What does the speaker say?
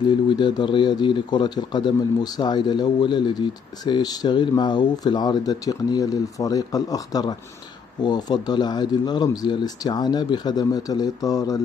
للوداد الرياضي لكرة القدم المساعد الأول الذي سيشتغل معه في العارضة التقنية للفريق الأخضر. وفضل عادل رمزي الاستعانة بخدمات الإطار.